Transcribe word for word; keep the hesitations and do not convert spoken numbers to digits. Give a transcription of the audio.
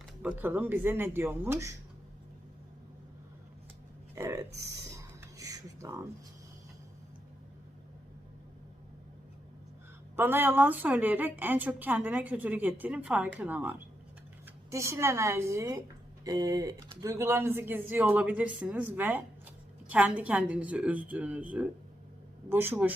Bakalım bize ne diyormuş. Evet. Şuradan. Bana yalan söyleyerek en çok kendine kötülük ettiğinin farkına var. Dişil enerjiyi, e, duygularınızı gizliyor olabilirsiniz ve kendi kendinizi üzdüğünüzü, boşu boşuna.